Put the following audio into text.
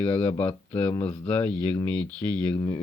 Liralara baktığımızda 22, 23.